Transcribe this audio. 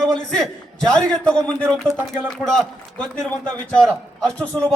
ಮನವೊಲಿಸಿ ಜಾರಿಗೆ ತಗೊಂಬಂದಿರುವಂತ ತಮಗೆಲ್ಲ ಕೂಡ ಗೊತ್ತಿರುವಂತ ವಿಚಾರ. ಅಷ್ಟು ಸುಲಭ.